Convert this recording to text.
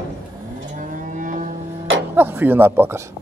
Nothing for you in that bucket.